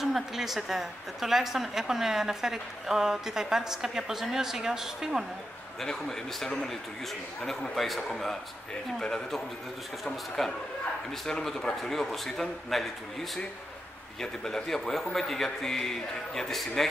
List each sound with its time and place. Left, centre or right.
0.0 s a woman's voice: centre
5.8 s a man's voice: centre
14.2 s a man's voice: centre